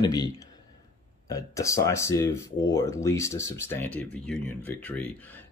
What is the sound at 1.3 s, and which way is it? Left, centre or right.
Speech, centre.